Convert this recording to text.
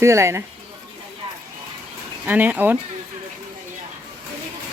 ซื้ออะไรนะ อันนี้โอน